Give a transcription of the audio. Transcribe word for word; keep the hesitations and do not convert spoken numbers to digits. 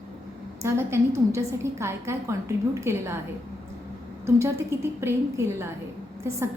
त्यावेळेला त्यांनी तुमच्यासाठी काय काय कॉन्ट्रीब्यूट केलेलं आहे, तुमच्यावरती किती प्रेम केलेलं आहे, ते सगळं.